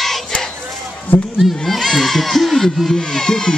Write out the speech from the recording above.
Fans and announcement, the cheerleaders are doing a 50.